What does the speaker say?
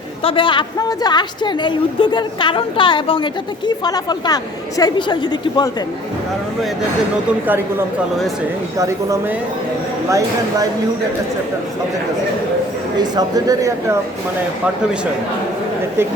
তবে আপনারা যে আসছেন, এই উদ্যোগের কারণটা এবং এটাতে কি ফলাফলটা, সেই বিষয়ে যদি একটু বলতেন। কারণ হলো, এদের যে নতুন কারিকুলাম চালু হয়েছে, এই কারিকুলামে life and livelihood একটা চ্যাপ্টার সাবজেক্ট আছে। এই সাবজেক্টেরই একটা মানে পাঠ্য বিষয় যে।